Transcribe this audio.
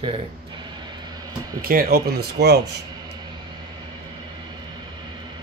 Okay. We can't open the squelch.